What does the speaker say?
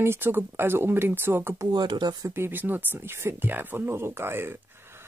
Nicht also unbedingt zur Geburt oder für Babys nutzen. Ich finde die einfach nur so geil.